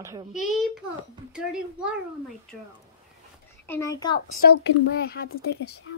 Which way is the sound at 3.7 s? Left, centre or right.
Centre.